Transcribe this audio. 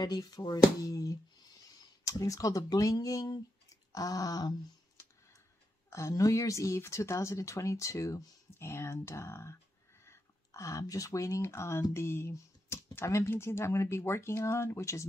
Ready for the, I think it's called the Blinging New Year's Eve 2022, and I'm just waiting on the diamond painting that I'm going to be working on, which is